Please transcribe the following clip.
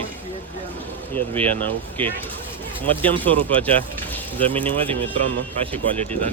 याच बियाणं. ओके. मध्यम स्वरूपाच्या जमिनीमध्ये मित्रांनो अशी क्वालिटी झाली.